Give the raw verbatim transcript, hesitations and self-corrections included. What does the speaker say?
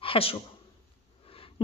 حشو.